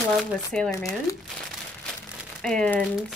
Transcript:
Love with Sailor Moon. And